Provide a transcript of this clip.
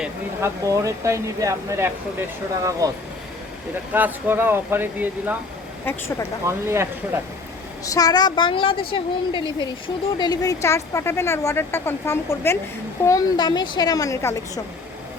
3 হাত বহরেরটাই নিবে আপনার 100-150 টাকা গজ। এটা কাজ করা অফারে দিয়ে দিলাম। 100 টাকা। অনলি 100 টাকা। সারা বাংলাদেশে হোম ডেলিভারি, শুধু ডেলিভারি চার্জ পাঠাবেন আর অর্ডারটা কনফার্ম করবেন। কম দামে সেরা মানের কালেকশন।